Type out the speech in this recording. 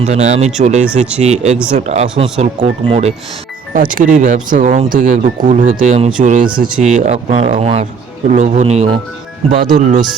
আমি চলে এসেছি এক্সাক্ট আসানসোল কোর্ট মোড়ে। আজকের এই ব্যবসা গরম থেকে একটু কুল হতে আমি চলে এসেছি আপনার আমার লোভনীয় বাদল লস্যি।